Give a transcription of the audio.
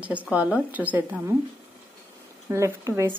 చేసుకోవాలో చూసేద్దాము. Left waste.